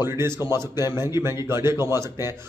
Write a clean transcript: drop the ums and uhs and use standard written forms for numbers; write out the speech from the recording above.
Holidays कमा सकते हैं, महंगी महंगी गाड़ियां कमा सकते हैं।